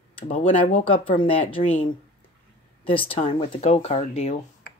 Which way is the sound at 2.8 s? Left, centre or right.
Left.